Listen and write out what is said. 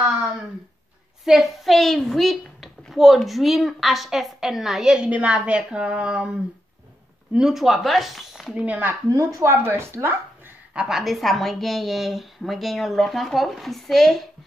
Se favorite pwodui m HSN nan ye, li menm avèk Nutraburst, li menm ak Nutraburst lan. Apa de sa, mwen gen yon lòt ankò ki se.